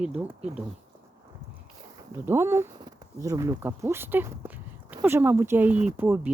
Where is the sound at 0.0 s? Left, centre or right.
Centre.